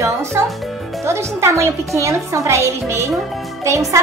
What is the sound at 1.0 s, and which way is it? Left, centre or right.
A woman's voice, right.